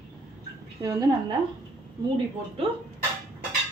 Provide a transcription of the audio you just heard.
இது வந்து நல்லா மூடி போட்டு.